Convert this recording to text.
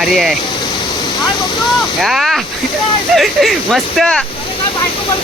भारी आहे. हा. मस्त.